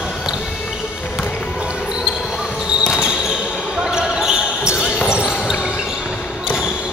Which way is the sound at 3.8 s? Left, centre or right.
Centre.